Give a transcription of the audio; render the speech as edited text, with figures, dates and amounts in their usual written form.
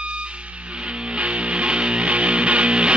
(no speech)